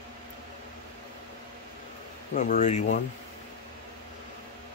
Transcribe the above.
Number 81.